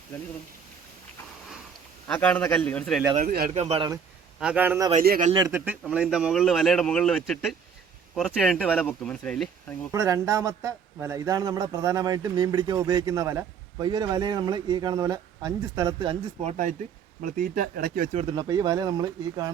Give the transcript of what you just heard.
ആ കാണുന്ന കല്ല് മനസ്സിലായില്ലേ? അതായത് എടുക്കാൻ പാടാണ്. ആ കാണുന്ന വലിയ കല്ലെടുത്തിട്ട് നമ്മൾ ഇതിന്റെ മുകളിൽ വലയുടെ മുകളിൽ വെച്ചിട്ട് കുറച്ച് കഴിഞ്ഞിട്ട് വല പൊക്കും. മനസ്സിലായില്ലേ? നമ്മുടെ രണ്ടാമത്തെ വല ഇതാണ്. നമ്മുടെ പ്രധാനമായിട്ടും മീൻ പിടിക്കാൻ ഉപയോഗിക്കുന്ന വല. അപ്പോൾ ഈ ഒരു വലയെ നമ്മൾ ഈ കാണുന്ന പോലെ 5 സ്ഥലത്ത് 5 സ്പോട്ടായിട്ട് നമ്മൾ തീറ്റ ഇടയ്ക്ക് വെച്ച് കൊടുത്തിട്ടുണ്ട്. അപ്പോൾ ഈ വല നമ്മൾ ഈ കാണുന്ന